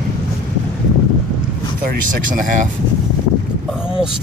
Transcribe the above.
36 and a half. Almost.